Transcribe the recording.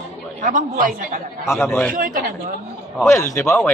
Habang buhay na talaga. Habang buhay. Sure ka na doon? Well, di ba?